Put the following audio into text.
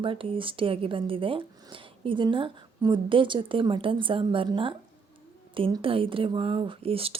ಟೇಸ್ಟಿಯಾಗಿ ಬಂದಿದೆ. ಇದನ್ನು ಮುದ್ದೆ ಜೊತೆ ಮಟನ್ ಸಾಂಬಾರನ್ನ ತಿಂತಾಯಿದ್ರೆ ವಾವ್, ಎಷ್ಟು.